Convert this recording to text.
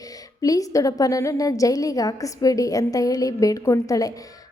Please ದೊಡ್ಡಪ್ಪ, ನನ್ನನ್ನು ಜೈಲಿಗೆ ಹಾಕಿಸ್ಬೇಡಿ ಅಂತ ಹೇಳಿ ಬೇಡ್ಕೊಳ್ತಾಳೆ.